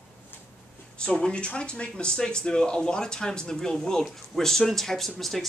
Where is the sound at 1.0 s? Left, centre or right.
Centre.